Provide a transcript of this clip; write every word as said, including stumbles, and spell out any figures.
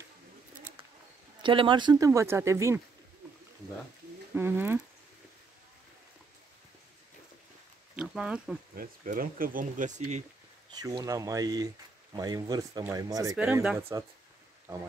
Cele mari sunt învățate, vin. Da? Mhm. Acum nu știu. Sperăm că vom găsi și una mai, mai în vârstă, mai mare, Să sperăm, care e da. învățat. Am